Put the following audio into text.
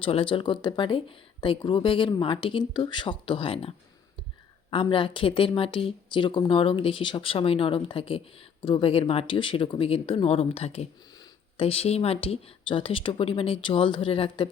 চলাচল করতে পারে, তাই গ্রো ব্যাগের মাটি কিন্তু শক্ত হয় না। আমরা ক্ষেতের মাটি যেরকম নরম দেখি, সবসময় নরম থাকে, গ্রো ব্যাগের মাটিও সেরকমই কিন্তু নরম থাকে। তাই সেই মাটি যথেষ্ট পরিমাণে জল ধরে রাখতে।